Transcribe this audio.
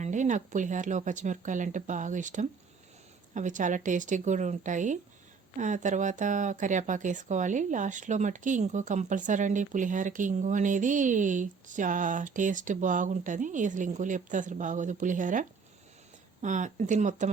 అండి. నాకు పులిహోరలో పచ్చిమిరపకాయలు అంటే బాగా ఇష్టం. అవి చాలా టేస్టీగా కూడా ఉంటాయి. తర్వాత కరివేపాకు వేసుకోవాలి. లాస్ట్లో మటుకి ఇంగు కంపల్సరీ అండి. పులిహోరకి ఇంగు అనేది టేస్ట్ బాగుంటుంది. అసలు ఇంగు లేకపోతే అసలు బాగోదు పులిహోర. దీన్ని మొత్తం.